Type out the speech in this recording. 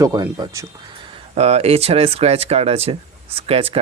Coin পাচ্ছ। এছাড়া scratch card আছে, স্ক্র্যাচ।